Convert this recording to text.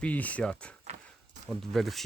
50. От, блядь, всі.